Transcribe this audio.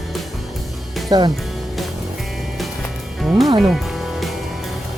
Saan? Oo nga, ano.